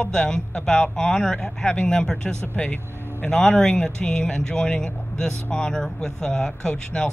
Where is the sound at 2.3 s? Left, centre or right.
Right.